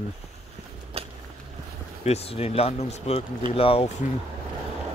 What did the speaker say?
Bis zu den Landungsbrücken gelaufen.